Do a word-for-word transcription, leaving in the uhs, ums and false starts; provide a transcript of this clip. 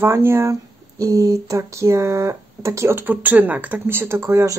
I takie, taki odpoczynek, tak mi się to kojarzy.